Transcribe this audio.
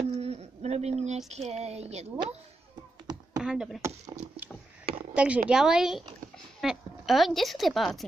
Robím nejaké jedlo. Aha, dobre. Takže ďalej. Kde sú tie palacinky?